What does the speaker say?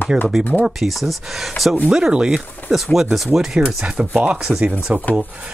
Here there'll be more pieces. So literally, this wood here is at the box is even so cool.